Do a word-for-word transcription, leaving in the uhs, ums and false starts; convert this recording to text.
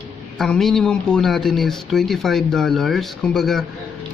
Ang minimum po natin is twenty-five dollars. Kumbaga,